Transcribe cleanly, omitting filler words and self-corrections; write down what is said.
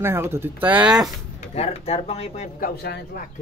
Nah, aku dadi chef. Darpong pengen buka usaha telaga.